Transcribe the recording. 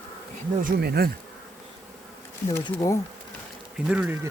넣어주면은 넣어주고 비닐을 이렇게.